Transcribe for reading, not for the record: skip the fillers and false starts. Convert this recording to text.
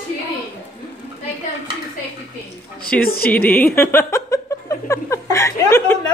Cheating. Take them two safety pins. She's cheating.